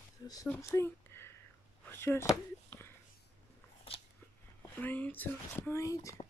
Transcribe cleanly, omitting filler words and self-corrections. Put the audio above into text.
Or something. Just I need to hide.